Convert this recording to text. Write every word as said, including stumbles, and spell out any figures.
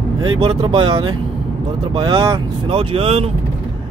E aí, bora trabalhar, né? Bora trabalhar, final de ano.